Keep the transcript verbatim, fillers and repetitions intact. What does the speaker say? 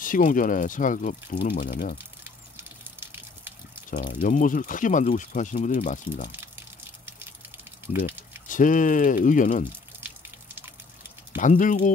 시공 전에 생각할 부분은 뭐냐면, 자, 연못을 크게 만들고 싶어 하시는 분들이 많습니다. 근데 제 의견은 만들고